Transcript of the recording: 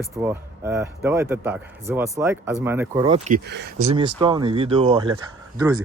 Давайте так, з вас лайк, а з мене короткий змістовний відеоогляд. Друзі.